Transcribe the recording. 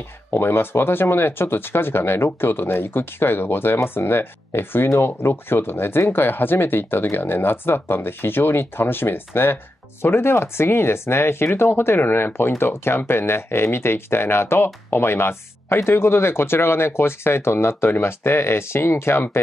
思います。私もね、ちょっと近々ね、ロック京都ね、行く機会がございますんで、冬のロック京都ね、前回初めて行った時はね、夏だったんで非常に楽しみですね。それでは次にですね、ヒルトンホテルのね、ポイント、キャンペーンね、見ていきたいなと思います。はい、ということで、こちらがね、公式サイトになっておりまして、新キャンペ